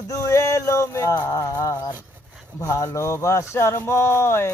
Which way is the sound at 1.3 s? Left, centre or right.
Left.